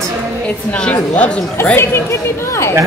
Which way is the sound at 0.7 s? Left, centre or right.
Centre.